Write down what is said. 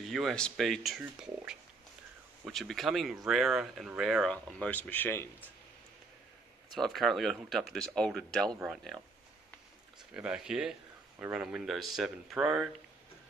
USB 2 port, which are becoming rarer and rarer on most machines. That's why I've currently got hooked up to this older Dell right now. So if we go back here, we're running Windows 7 Pro.